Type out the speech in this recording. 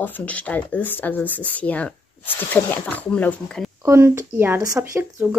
Offenstall ist. Also es ist hier, dass die Pferde hier einfach rumlaufen können. Und ja, das habe ich jetzt so